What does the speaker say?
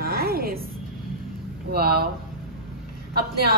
Nice, wow, अपने आप।